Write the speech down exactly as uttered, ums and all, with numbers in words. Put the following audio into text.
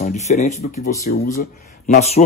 É diferente do que você usa na sua